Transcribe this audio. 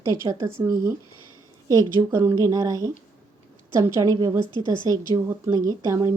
त्याच्यातच मी ही एकजीव करून घेणार आहे. चमच्याने व्यवस्थित असं एकजीव होत नाही आहे, त्यामुळे.